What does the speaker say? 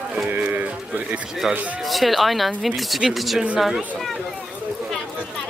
Böyle eski tarz Şey aynen vintage ürünleri ürünler. seviyorsan.